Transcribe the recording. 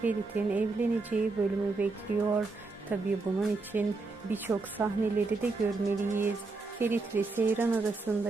Ferit'in evleneceği bölümü bekliyor. Tabii bunun için birçok sahneleri de görmeliyiz. Ferit ve Seyran arasında.